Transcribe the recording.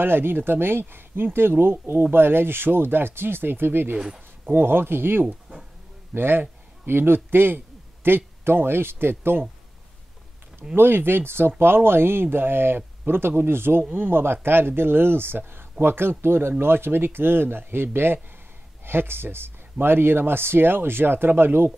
Bailarina também integrou o balé de shows da artista em fevereiro, com o Rock Rio, né? E no Teton, é isso? Teton. No evento de São Paulo ainda protagonizou uma batalha de lança com a cantora norte-americana Rebecca Hexas. Mariana Maciel já trabalhou.